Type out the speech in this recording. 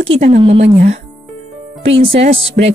Kita ng mama niya. Princess, breakfast.